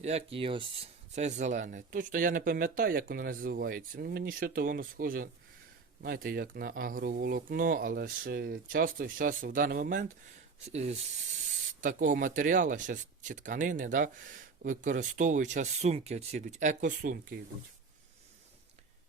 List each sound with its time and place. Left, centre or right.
0.0 s speech: right